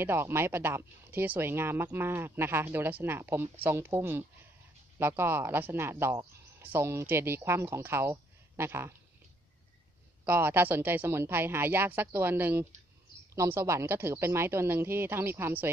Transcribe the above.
ดอกไม้ประดับที่สวยงามมากๆนะคะ ดูลักษณะผมทรงพุ่ม แล้วก็ลักษณะดอกทรงเจดีย์คว่ำของเขานะคะ ก็ถ้าสนใจสมุนไพรหายากสักตัวหนึ่ง นมสวรรค์ก็ถือเป็นไม้ตัวหนึ่งที่ทั้งมีความสวย